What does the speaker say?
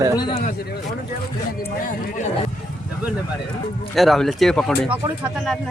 એ રાહુલ, ચે પકોડી? પકોડી ખતરનાક.